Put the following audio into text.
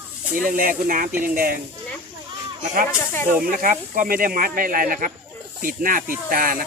ตีแรงๆคุณน้ำตีแรงๆนะครับ ผมนะครับก็ไม่ได้มัดไม่อะไรนะครับ ปิดหน้าปิดตานะ